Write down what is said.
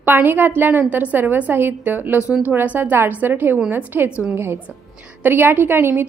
पाणी घातल्यानंतर सर्व साहित्य लसूण थोडासा जाडसर ठेवूनच ठेचून घ्यायचं. तर या ठिकाणी मी